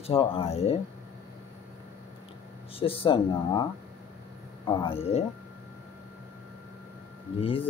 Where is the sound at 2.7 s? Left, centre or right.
Left.